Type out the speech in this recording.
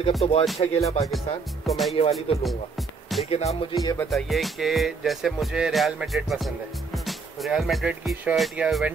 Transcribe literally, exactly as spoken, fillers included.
Cup तो बहुत अच्छा खेला पाकिस्तान, तो मैं ये वाली तो लूँगा। लेकिन आप मुझे ये बताइए कि जैसे मुझे रियाल मैड्रिड पसंद है, तो रियाल मैड्रिड की शर्ट या इवेंट।